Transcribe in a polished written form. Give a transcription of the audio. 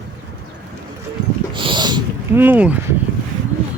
Ну.